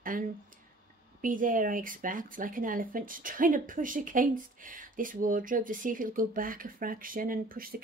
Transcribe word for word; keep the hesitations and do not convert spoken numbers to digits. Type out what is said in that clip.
And be there, I expect, like an elephant, trying to push against this wardrobe to see if it'll go back a fraction and push the